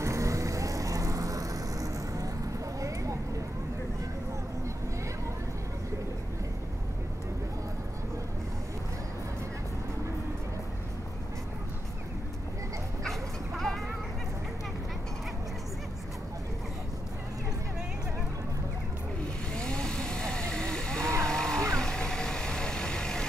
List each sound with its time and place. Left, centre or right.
0.0 s vehicle: right
2.8 s a sound: right
13.0 s bow-wow: centre
19.5 s vehicle: centre